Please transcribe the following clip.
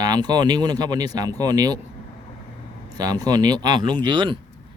3ข้อนิ้วนะครับ วันนี้3ข้อนิ้ว3ข้อนิ้วอ้าวลุงยืน